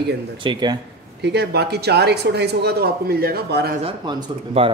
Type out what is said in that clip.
के अंदर। ठीक है। ठीक है, बाकी 4 128 होगा तो आपको मिल जाएगा 12,500 रुपये।